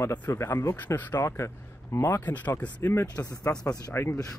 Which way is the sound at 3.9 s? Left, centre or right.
Left.